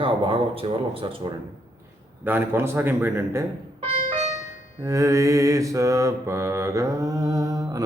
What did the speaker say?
ఆ భాగం చివరిలో ఒకసారి చూడండి. దాని కొనసాగింపు ఏంటంటే రి స ప గ అని.